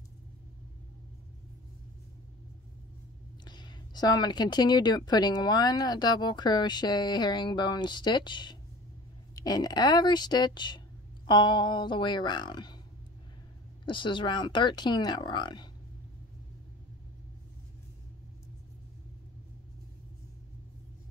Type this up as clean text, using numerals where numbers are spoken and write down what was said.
So I'm going to continue putting one double crochet herringbone stitch in every stitch all the way around. This is round 13 that we're on.